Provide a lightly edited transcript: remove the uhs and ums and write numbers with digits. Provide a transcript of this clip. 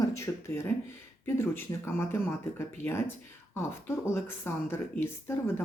4 підручника "Математика 5", автор Олександр Істер,